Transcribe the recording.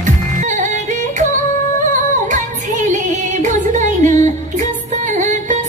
मान्छेले बुझ्दैन जस्ता।